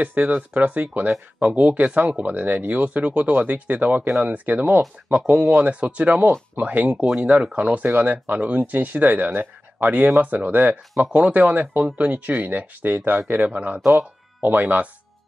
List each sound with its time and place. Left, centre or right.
0.0 s speech: right